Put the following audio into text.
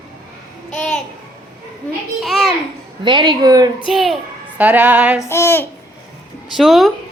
N M. Very good. J. સરસ. A. શું?